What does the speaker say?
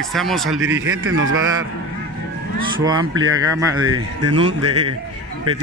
Estamos al dirigente, nos va a dar su amplia gama de peticiones.